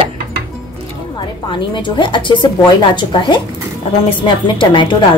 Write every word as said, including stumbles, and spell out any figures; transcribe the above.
हमारे पानी में जो है अच्छे से बॉईल आ चुका है। अब हम इसमें अपने टमाटो डाल।